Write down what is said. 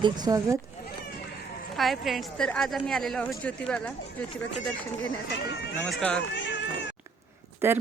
स्वागत. Hi friends, तर आज आम्ही आलेलो आहोत ज्योतिबाला, ज्योतिबाचं दर्शन घेण्यासाठी. नमस्कार. तर.